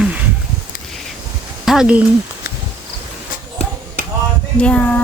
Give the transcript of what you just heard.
Saging. Yan.